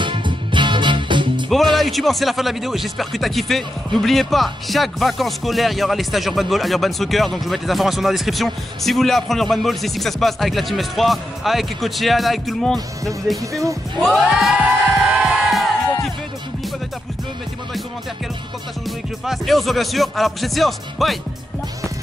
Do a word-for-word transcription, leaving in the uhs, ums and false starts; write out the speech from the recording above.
Bon voilà YouTube, c'est la fin de la vidéo, j'espère que t'as kiffé. N'oubliez pas, chaque vacances scolaires, il y aura les stages Urban Ball à l'Urban Soccer. Donc je vais mettre les informations dans la description. Si vous voulez apprendre l'Urban Ball, c'est ici que ça se passe avec la team S trois, avec Coach Yann, avec tout le monde. Vous avez kiffé vous? Ouais! Ils ont kiffé, donc n'oubliez pas de mettre un pouce bleu, mettez-moi dans les commentaires quelle autre tentation vous voulez que je fasse. Et on se voit bien sûr à la prochaine séance. Bye!